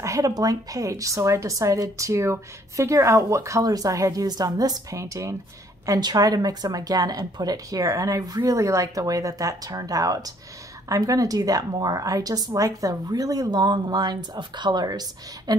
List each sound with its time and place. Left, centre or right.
0.0 s a sound: right
0.3 s a woman's voice: right
5.9 s a woman's voice: right